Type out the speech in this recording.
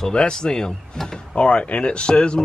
So that's them. All right, and it says